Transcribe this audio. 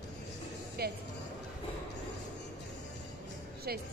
5, 6.